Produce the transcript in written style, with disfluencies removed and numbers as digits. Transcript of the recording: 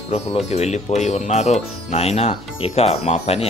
నిస్పృహలోకి వెళ్ళిపోయి ఉన్నారో నాయనా, ఇక మా పని.